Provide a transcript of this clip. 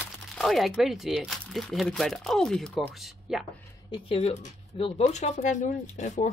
Oh ja, ik weet het weer. Dit heb ik bij de Aldi gekocht. Ja, ik wilde boodschappen gaan doen.